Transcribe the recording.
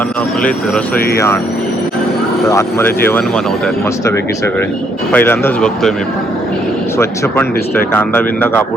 अनुकूलित रसोई यान. तर आतमध्ये जेवण बनवत आहेत मस्तपैकी सगळे. पहिल्यांदाच बघतोय मी पण. स्वच्छ पण दिसतंय. कांदा बिंदा कापून.